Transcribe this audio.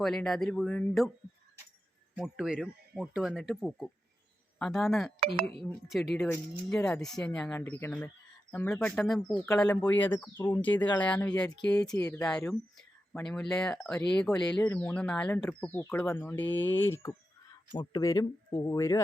കൊലയുണ്ട്, അതിൽ വീണ്ടും മുട്ട് വരും, മുട്ട് വന്നിട്ട് പൂക്കും. അതാണ് ഈ ചെടിയുടെ വലിയൊരു അതിശയം ഞാൻ കണ്ടിരിക്കുന്നത്. നമ്മൾ പെട്ടെന്ന് പൂക്കളെല്ലാം പോയി അത് പ്രൂൺ ചെയ്ത് കളയാമെന്ന് വിചാരിക്കുകയേ ചെയ്യരുത് ആരും. മണിമുല്ല ഒരേ കൊലയിൽ ഒരു 3-4 ട്രിപ്പ് പൂക്കൾ വന്നുകൊണ്ടേയിരിക്കും. മുട്ട് വരും, പൂ വരും.